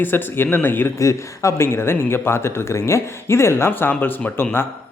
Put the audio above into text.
Shirts என்னென்ன இருக்குது அப்படிங்கிறத நீங்கள் பார்த்துட்ருக்குறீங்க. இதெல்லாம் சாம்பிள்ஸ் மட்டும்தான்.